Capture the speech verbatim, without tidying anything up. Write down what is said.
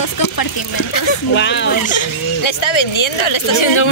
Dos compartimentos. Wow. ¿La está vendiendo o la está haciendo?